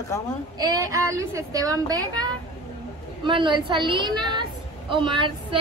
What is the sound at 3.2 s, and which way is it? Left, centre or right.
A woman's voice, centre.